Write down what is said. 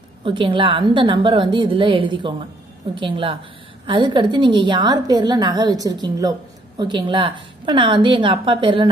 ஓகேங்களா? அந்த நம்பரை வந்து இதில் எழுதிக்கோங்க. ஓகேங்களா? அதுக்கடுத்து நீங்கள் யார் பேரில் நகை வச்சுருக்கீங்களோ, ஓகேங்களா? இப்போ நான் வந்து எங்கள் அப்பா பேரில்.